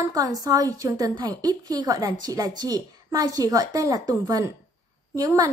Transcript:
Còn soi, Trương Tân Thành ít khi gọi đàn chị là chị, mà chỉ gọi tên là Tùng Vận. Những màn.